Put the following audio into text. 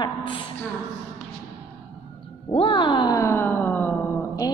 Cat. Wow.